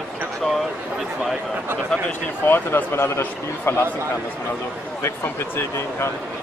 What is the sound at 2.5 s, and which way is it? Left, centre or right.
A man's voice, left.